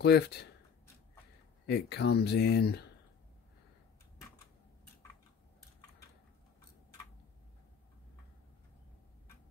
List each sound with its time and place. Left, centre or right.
0.0 s speech: left
1.7 s speech: left